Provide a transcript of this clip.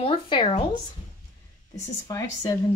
More ferrules. This is 570.